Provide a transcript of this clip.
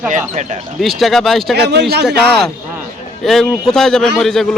20 টাকা, 22 টাকা, 30 টাকা। এগুলো কোথায় যাবে মরিচ এগুলো?